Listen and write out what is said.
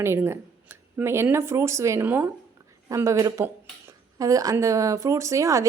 பண்ணிடுங்க. நம்ம என்ன ஃப்ரூட்ஸ் வேணுமோ நம்ம விருப்பம், அது அந்த ஃப்ரூட்ஸையும் அதே.